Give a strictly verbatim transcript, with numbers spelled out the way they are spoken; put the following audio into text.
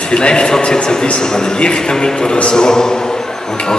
Vielleicht habt ihr jetzt ein bisschen ein Licht damit oder so und lasst.